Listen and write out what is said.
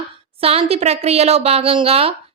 శాంతి ప్రక్రియలో భాగంగా.